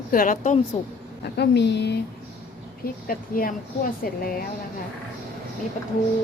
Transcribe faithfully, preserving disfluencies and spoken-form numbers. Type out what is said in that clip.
เขือเราต้มสุก แล้วก็มี พริกกระเทียมคั่วเสร็จแล้วนะคะ มีปลาทู